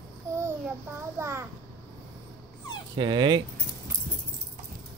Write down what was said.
Hey, Baba. Okay.